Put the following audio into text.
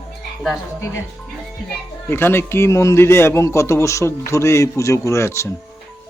এখানে কি মন্দিরে এবং কত বছর ধরে এই পুজো করে যাচ্ছেন?